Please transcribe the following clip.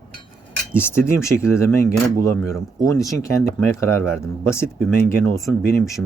İstediğim şekilde de mengene bulamıyorum. Onun için kendi yapmaya karar verdim. Basit bir mengene olsun, benim işim.